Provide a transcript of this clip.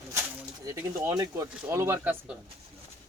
এটা কিন্তু অনেক gorgeous, all over কাজ করা।